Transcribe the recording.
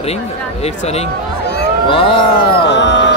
Ring, it's a ring. Wow.